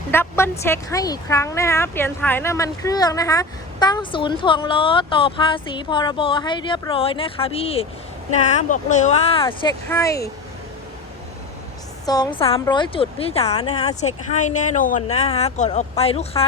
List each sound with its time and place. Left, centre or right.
0.1 s a woman's voice: centre
12.0 s a woman's voice: centre